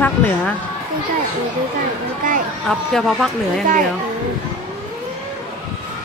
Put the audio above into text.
ภาคเหนือ ใกล้ๆใกล้ๆใกล้ เอาเฉพาะภาคเหนืออย่างเดียว ๆ